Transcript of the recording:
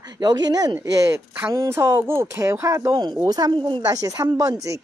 여기는 예, 강서구 개화동 530-3번지.